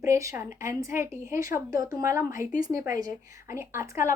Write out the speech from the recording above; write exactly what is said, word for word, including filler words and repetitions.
Depression, anxiety हे शब्द तुम्हाला माहितीच नाही पाहिजे. आणि आजकाल.